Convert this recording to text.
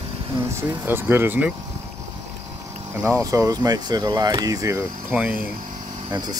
See, that's good as new. And also this makes it a lot easier to clean and to